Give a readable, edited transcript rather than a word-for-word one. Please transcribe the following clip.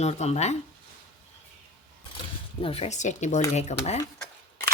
ನೋಡ್ಕೊಂಬ. ನೋಡಿ ಫ್ರೆಂಡ್ಸ್, ಚಟ್ನಿ ಬೌಲ್ಗೆ ಹಾಕೊಂಬ.